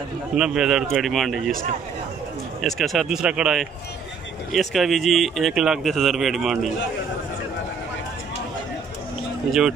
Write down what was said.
90,000 रुपये डिमांड है जी इसका। इसके साथ दूसरा कड़ा है, इसका भी जी 1,10,000 रुपये डिमांड है जी। जो।